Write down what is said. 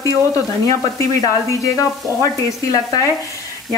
हो तो धनिया पत्ती भी डाल दीजिएगा, बहुत टेस्टी लगता है।